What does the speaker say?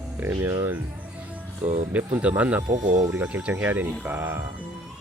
그러면 그 몇 분 더 만나보고 우리가 결정해야 되니까.